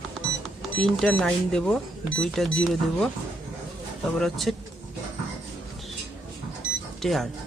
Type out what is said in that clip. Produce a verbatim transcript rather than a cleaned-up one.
তিনটা নাইন দেব, দুইটা জিরো দেব, তারপর হচ্ছে টেয়ার।